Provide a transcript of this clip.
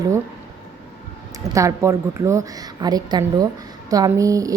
তারপর ঘটলো আরেক কাণ্ড। তো আমি।